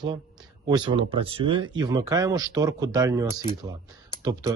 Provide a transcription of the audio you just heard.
Ось воно працює, і вмикаємо шторку дальнього світла. Тобто